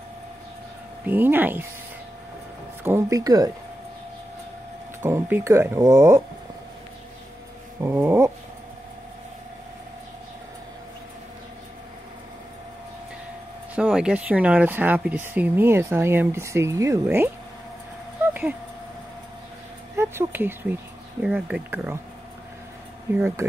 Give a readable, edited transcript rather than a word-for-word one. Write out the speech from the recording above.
Be nice. It's going to be good. It's going to be good. Oh. Oh. So I guess you're not as happy to see me as I am to see you, eh? Okay. That's okay, sweetie. You're a good girl. You're a good